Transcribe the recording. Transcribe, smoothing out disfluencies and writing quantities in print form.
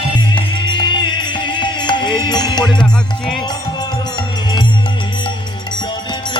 এই জুম করে দেখাচ্ছি।